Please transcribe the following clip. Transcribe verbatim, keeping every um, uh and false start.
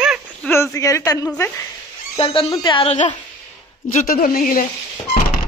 रोजी कह रही तन्नू से, चल तन्नू तैयार हो जा जूते धोने के लिए।